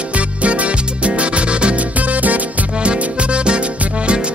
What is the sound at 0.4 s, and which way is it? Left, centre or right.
Music, right.